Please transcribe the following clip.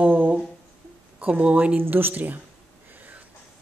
Como en industria.